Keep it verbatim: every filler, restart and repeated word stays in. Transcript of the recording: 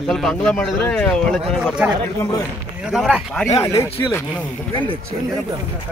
ಸ್ವಲ್ಪ ಅಂಗ್ಲ ಮಾಡಿದ್ರೆ ಒಳ್ಳೆ ಚೆನ್ನಾಗಿ ಬರ್ತದೆ.